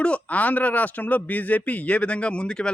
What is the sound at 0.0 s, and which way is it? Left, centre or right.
Speech, left.